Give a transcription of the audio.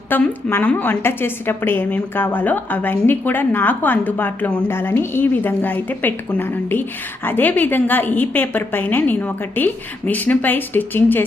మొత్తం మనం వంట చేసేటప్పుడు ఏమేమి కావాలో అవన్నీ కూడా నాకు అందుబాటులో ఉండాలని ఈ విధంగా అయితే పెట్టుకున్నానండి. అదేవిధంగా ఈ పేపర్ పైన నేను ఒకటి మిషన్ పై స్టిచ్చింగ్ చేసి.